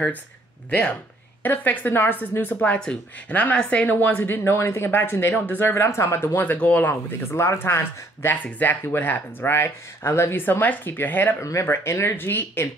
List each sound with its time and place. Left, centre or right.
0.7 s speech: centre
1.4 s a woman's voice: left